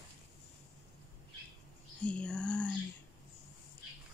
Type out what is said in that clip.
Ayan.